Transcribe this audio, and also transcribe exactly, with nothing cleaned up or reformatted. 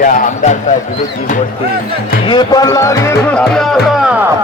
आमदार साहेब दिलीपजी गोडसे. ही पण लागली कुस्ती आता.